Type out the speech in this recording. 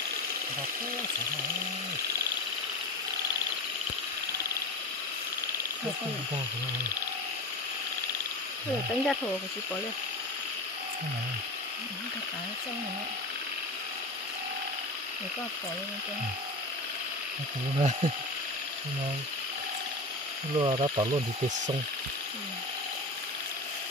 Đó có số này. Tính ra thổ của chị bỏ lên. Cái này. Cái cái xong rồi nó. Để có bỏ lên cho. Nó lo đã tỏ luôn thì cái sông.